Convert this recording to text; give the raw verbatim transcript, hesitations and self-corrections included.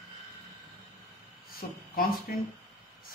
So constant.